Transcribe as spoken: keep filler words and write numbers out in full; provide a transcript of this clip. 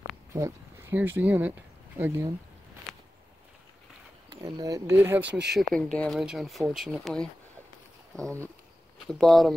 But here's the unit again. And it did have some shipping damage, unfortunately. Um, the bottom.